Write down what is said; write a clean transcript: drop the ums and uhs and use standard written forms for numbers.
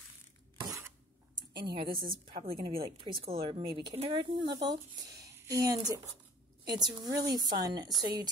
In here, this is probably going to be like preschool or maybe kindergarten level. And it's really fun. So you